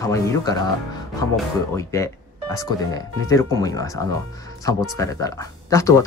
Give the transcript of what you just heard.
たまにいるから、ハンモック置いて、あそこでね、寝てる子もいます。散歩疲れたら。で、あとは